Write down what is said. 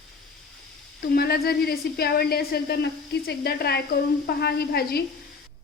तुम्हाला जर ही रेसिपी आवडली असेल तर नक्कीच एकदा ट्राय करून पहा ही भाजी.